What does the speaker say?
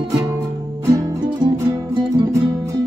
(no speech)